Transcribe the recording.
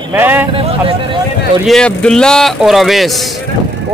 मैं और ये अब्दुल्ला और अवैस।